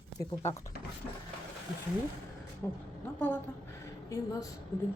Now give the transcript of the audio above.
Типу так от. Ось одна палата. І у нас один.